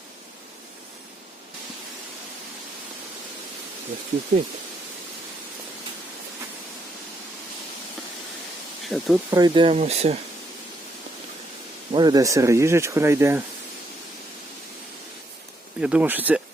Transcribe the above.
Розквітить. Ще тут пройдемося. Може, десь сироїжечку знайдемо. Я думаю, що це.